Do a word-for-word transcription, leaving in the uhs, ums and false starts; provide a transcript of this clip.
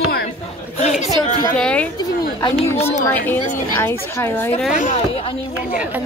Okay, so today I used my Alien Ice highlighter. And